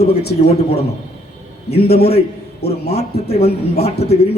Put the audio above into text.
கட்சிக்கு ஓட்டு போடணும். இந்த முறை ஒரு மாற்றத்தை விரும்பி.